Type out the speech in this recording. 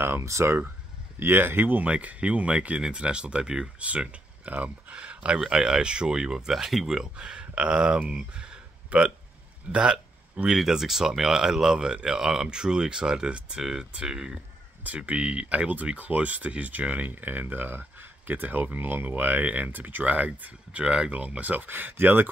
So yeah, he will make an international debut soon. I assure you of that. He will. But that really does excite me. I love it. I'm truly excited to be able to be close to his journey and get to help him along the way and to be dragged along myself. The other